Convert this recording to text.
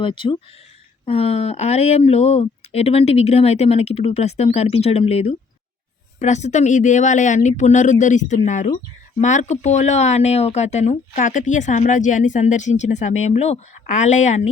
వచ్చు. ఆలయంలో ఎటువంటి విగ్రహం అయితే మనకి ఇప్పుడు ప్రస్తుతం కనిపించడం లేదు. ప్రస్తుతం ఈ దేవాలయాన్ని పునరుద్ధరిస్తున్నారు. మార్కో పోలో అనే ఒక అతను కాకతీయ సామ్రాజ్యాన్ని సందర్శించిన సమయంలో ఆలయాన్ని.